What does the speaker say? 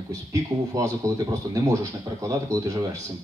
Якусь пікову фазу, коли ти просто не можеш не перекладати, коли ти живеш цим.